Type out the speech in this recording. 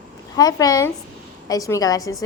Hi friends, Lakshmi collections.